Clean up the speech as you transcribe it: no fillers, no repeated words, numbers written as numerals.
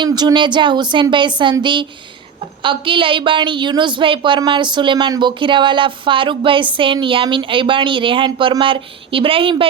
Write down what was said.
Juneja, Husenbhai Sandhi, Akil ઐબાણી, Yunusbhai Parmar, Suleman બોખીરાવાલા, Farooqbhai Sen, Yameen ઐબાણી, Rehan Parmar, ઇબ્રાહીમભાઈ.